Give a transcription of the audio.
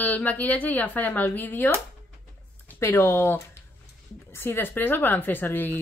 El maquillatge ja farem el vídeo, però si després el volen fer servir.